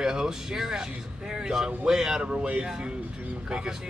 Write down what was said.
Host. She's gone way out of her way to make us.